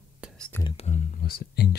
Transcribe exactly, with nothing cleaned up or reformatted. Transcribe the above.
Stilbon was.